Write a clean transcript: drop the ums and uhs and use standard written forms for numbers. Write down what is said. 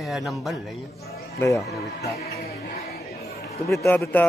Ya, nambal lah ya. Lah ya. Ada berita. Itu berita-berita.